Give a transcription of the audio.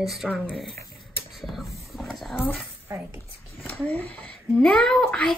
It's stronger. So, one's out. I get to keep her. Now I